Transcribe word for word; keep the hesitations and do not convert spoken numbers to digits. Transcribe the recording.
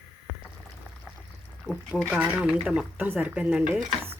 ఉప్పు కారం అంతా మొత్తం సరిపోయిందండి.